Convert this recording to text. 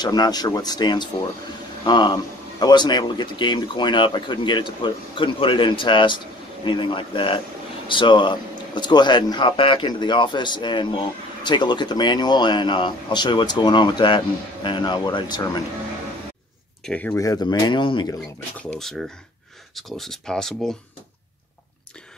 I'm not sure what stands for. I wasn't able to get the game to coin up. I couldn't get it to put, couldn't put it in test, anything like that. So let's go ahead and hop back into the office and we'll take a look at the manual, and I'll show you what's going on with that and what I determined. Okay, here we have the manual. Let me get a little bit closer, as close as possible.